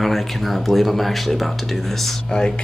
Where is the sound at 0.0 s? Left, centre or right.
Centre.